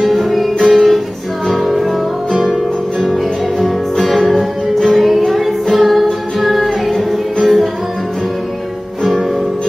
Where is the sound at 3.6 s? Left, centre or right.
Centre.